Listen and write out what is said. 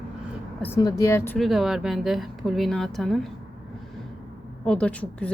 Aslında diğer türü de var bende Pulvinata'nın. O da çok güzel.